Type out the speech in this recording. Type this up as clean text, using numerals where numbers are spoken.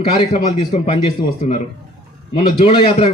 కార్యక్రమాలు తీసుకొని పనిచేస్తూ వస్తున్నారు. మొన్న జోడో యాత్ర.